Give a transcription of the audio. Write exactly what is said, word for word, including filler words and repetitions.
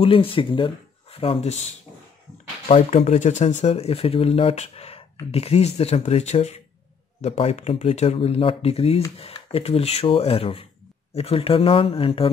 Cooling signal from this pipe temperature sensor. If it will not decrease the temperature, the pipe temperature will not decrease, it will show error. It will turn on and turn.